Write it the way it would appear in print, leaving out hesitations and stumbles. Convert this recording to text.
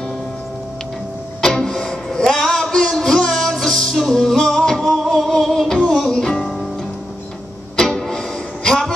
I've been blind for so long. I've